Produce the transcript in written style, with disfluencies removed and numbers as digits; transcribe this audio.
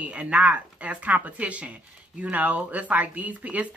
And not as competition. You know, it's like it's